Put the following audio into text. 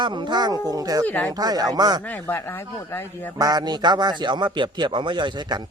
มทางกรุงแถวกรุงไทยเอามา นายบาทหลายโพดหลายเดีย บาดนี้กะว่าสิเอามาเปรียบเทียบเอามาย่อยใช้กัน